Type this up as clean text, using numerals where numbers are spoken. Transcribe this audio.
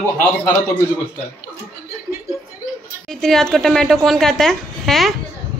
वो हाथ उठा रहा तो भी मुझे पूछता है। इतनी रात को टमाटो कौन खाता है? हैं?